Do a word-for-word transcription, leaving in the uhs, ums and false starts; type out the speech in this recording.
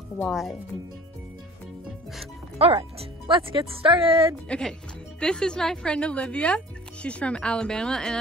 Why? All right, let's get started. Okay, this is my friend Olivia. She's from Alabama, and